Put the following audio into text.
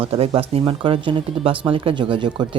মোতাবেক বাস নির্মাণ করার জন্য কিন্তু বাস মালিকরা যোগাযোগ করতে।